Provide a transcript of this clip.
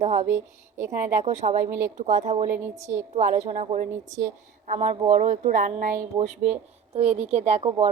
হবে। এখানে দেখো সবাই মিলে একটু কথা বলে নিচ্ছে, একটু আলোচনা করে নিচ্ছে। আমার বড় একটু রান্নায় বসবে। তো এদিকে দেখো বড়।